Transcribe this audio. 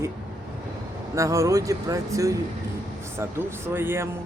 І на городі працюю, і в саду своєму.